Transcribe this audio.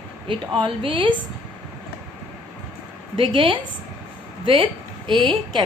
It always begins with a